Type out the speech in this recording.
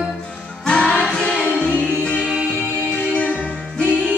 I can hear the